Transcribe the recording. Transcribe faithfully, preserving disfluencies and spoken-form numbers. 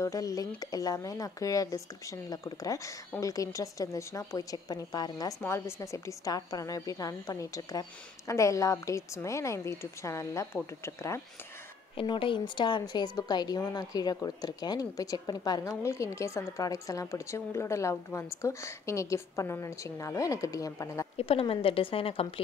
Link எல்லாமே நான் கீழே டிஸ்கிரிப்ஷனில் கொடுக்குறேன். உங்களுக்கு இன்ட்ரெஸ்ட் இருந்துச்சுன்னா போய் செக் பண்ணி பாருங்கள். ஸ்மால் பிஸ்னஸ் எப்படி ஸ்டார்ட் பண்ணணும், எப்படி ரன் பண்ணிகிட்ருக்கிறேன், அந்த எல்லா அப்டேட்ஸுமே நான் இந்த யூடியூப் சேனலில் போட்டுட்ருக்கிறேன். என்னோடய இன்ஸ்டா அண்ட் ஃபேஸ்புக் ஐடியும் நான் கீழே கொடுத்துருக்கேன். நீங்கள் போய் செக் பண்ணி பாருங்கள். உங்களுக்கு இன்கேஸ் அந்த ப்ராடக்ட்ஸ் எல்லாம் பிடிச்சி உங்களோட லவ்ட் ஒன்ஸ்க்கு நீங்கள் கிஃப்ட் பண்ணணும்னு நினச்சிங்கனாலும் எனக்கு டிஎம் பண்ணுங்கள். இப்போ நம்ம இந்த டிசைனை கம்ப்ளீட்.